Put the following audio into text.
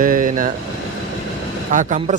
പിന്നെ ആ.